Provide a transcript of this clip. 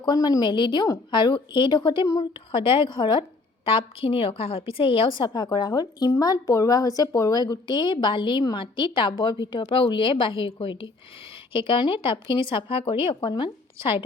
অকণমান মেলি দিওঁ আৰু এইডোখৰতে মোৰ সদায় ঘৰত টাবখিনি ৰখা হয়। পিছে এয়াও চাফা কৰা হ'ল। ইমান পৰুৱা হৈছে, পৰুৱাই গোটেই বালি মাটি টাবৰ ভিতৰৰ পৰা উলিয়াই বাহিৰ কৰি দিয়ে। সেইকাৰণে টাবখিনি চাফা কৰি অকণমান ছাইডত।